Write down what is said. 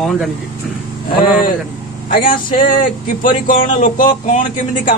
ଜାଣିଛି। ଆଜ୍ଞା, ସେ କିପରି କଣ ଲୋକ, କଣ କେମିତି କାମ।